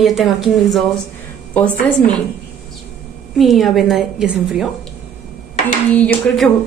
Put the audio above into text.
Ya tengo aquí mis dos postres, mi avena ya se enfrió. Y yo creo que